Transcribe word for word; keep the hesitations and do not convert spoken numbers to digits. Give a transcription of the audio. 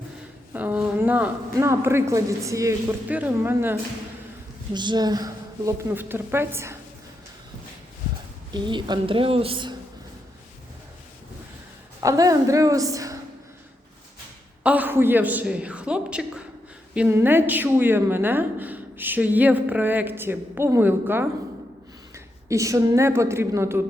Е, На, на прикладі цієї квартири в мене вже лопнув терпець і Андреус. Але Андреус ахуєвший хлопчик, він не чує мене, що є в проєкті помилка і що не потрібно тут.